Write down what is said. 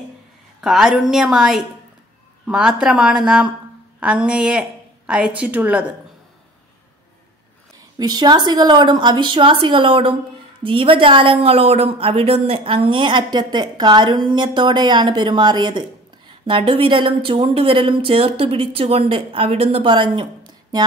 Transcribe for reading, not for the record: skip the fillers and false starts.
കാരുണ്യമായി മാത്രമാണ് നാം അങ്ങയെ അയച്ചിട്ടുള്ളത്. വിശ്വാസികളോടും അവിശ്വാസികളോടും ജീവജാലങ്ങളോടും അവിടുന്ന് അങ്ങേ അറ്റത്തെ കാരുണ്യത്തോടെയാണ് പെരുമാറിയത്. നടുവിരലും ചൂണ്ടുവിരലും ചേർത്തു പിടിച്ചുകൊണ്ട് അവിടുന്ന് പറഞ്ഞു.